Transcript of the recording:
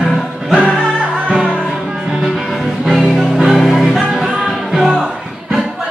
Ba? Sino ang lalakad ko? At